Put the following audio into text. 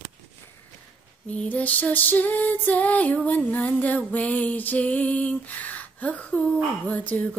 你的手是最温暖的围巾，呵护我度过。